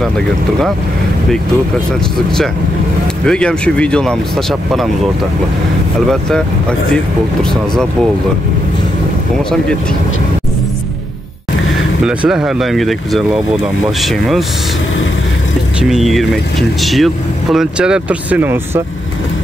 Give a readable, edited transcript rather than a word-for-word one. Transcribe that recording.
Ekranda ko'rib turgan Bektu pastdan chiziqcha. Bu ham shu videolarimizni tashlab boramiz o'rtoqlar. Albatta aktiv bo'lib tursangizlar bo'ldi. Bo'lmasam ketdik. Bilasizlar, har doimgidek biz Labodan boshlaymiz. 2022-yil pulini deb tursin bo'lsa.